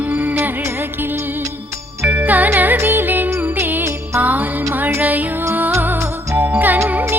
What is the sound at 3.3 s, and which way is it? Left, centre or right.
Music, right.